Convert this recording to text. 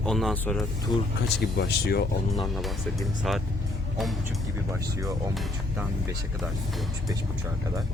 Ondan sonra tur kaç gibi başlıyor, ondan da bahsedeyim. Saat 10.30 gibi başlıyor. 10.30'dan 5'e kadar sürüyormuş. 5.30'a kadar.